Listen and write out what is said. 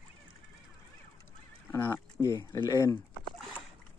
Ana, ge, reel in.